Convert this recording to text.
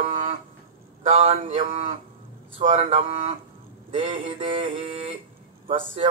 धान्यं स्वर्णं देहि देहि वस्य।